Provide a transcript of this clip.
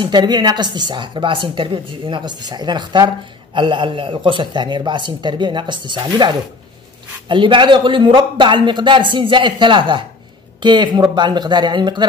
تربيع ناقص 9، 4 س تربيع ناقص 9. إذا نختار القوس الثاني 4 س تربيع ناقص 9. اللي بعده يقول لي مربع المقدار س زائد 3. كيف مربع المقدار؟ يعني المقدار.